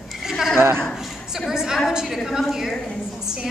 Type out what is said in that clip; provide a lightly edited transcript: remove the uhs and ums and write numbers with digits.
So Bruce, I want you to come up here and stand.